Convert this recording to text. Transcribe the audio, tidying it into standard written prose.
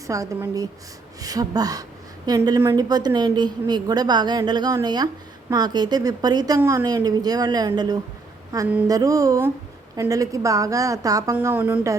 స్వాగతం అండి. షబ్బా, ఎండలు మండిపోతున్నాయండి. మీకు కూడా బాగా ఎండలుగా ఉన్నాయా? మాకైతే విపరీతంగా ఉన్నాయండి విజయవాడలో ఎండలు. అందరూ ఎండలకి బాగా తాపంగా ఉండుంటారు.